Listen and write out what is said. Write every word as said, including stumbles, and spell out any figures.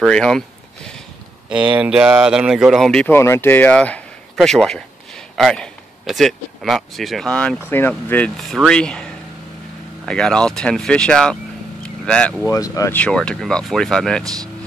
Home. And uh, then I'm gonna go to Home Depot and rent a uh, pressure washer. All right, that's it. I'm out. See you soon. Pond cleanup vid three. I got all ten fish out. That was a chore. It took me about forty-five minutes.